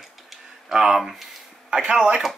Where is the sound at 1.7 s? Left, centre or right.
Centre.